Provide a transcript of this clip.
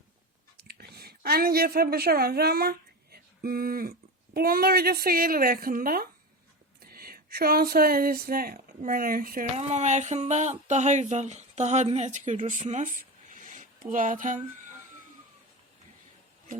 Aynı GTA 5'e benziyor ama bunun da videosu gelir yakında. Şu an sadece size böyle gösteriyorum ama yakında daha güzel, daha net görürsünüz. Bu zaten.